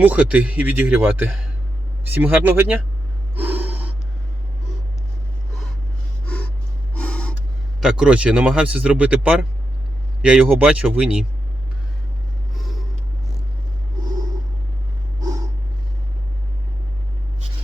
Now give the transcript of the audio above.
Мухати і відігрівати. Всім гарного дня! Так, коротше, намагався зробити пар. Я його бачу, ви ні.